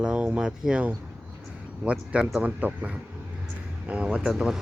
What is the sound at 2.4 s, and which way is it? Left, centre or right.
Speech, centre.